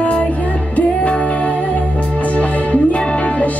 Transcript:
Петь, не.